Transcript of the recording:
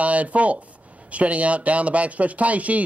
Fourth. Stretching out down the backstretch, Taishi